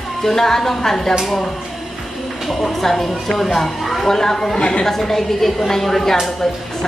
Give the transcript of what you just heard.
Chona, anong handa mo? Oo, sabi ni Chona, wala akong ano kasi naibigay ko na yung regalo ko sa